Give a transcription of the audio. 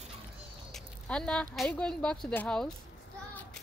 Anna, are you going back to the house? Stop.